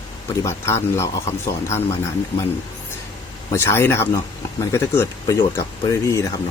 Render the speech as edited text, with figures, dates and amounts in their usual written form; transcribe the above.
ปฏิบัติท่านเราเอาคำสอนท่านมานะมัน มาใช้นะครับเนาะมันก็จะเกิดประโยชน์กับพี่ๆนะครับเนาะ